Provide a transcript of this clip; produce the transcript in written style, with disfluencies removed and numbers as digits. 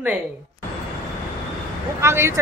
Ang